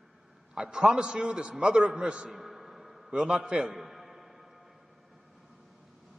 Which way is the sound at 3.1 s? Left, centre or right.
Centre.